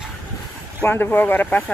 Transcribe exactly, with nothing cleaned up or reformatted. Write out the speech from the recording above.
Quando eu vou agora passar